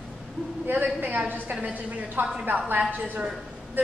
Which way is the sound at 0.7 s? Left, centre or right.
Right.